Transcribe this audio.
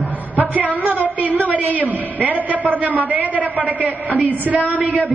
പക്ഷെ അന്ന് തൊട്ട് ഇന്ന് വരെയും നേരത്തെ പറഞ്ഞ മതേതര പടയ്ക്ക് അത് ഇസ്ലാമിക.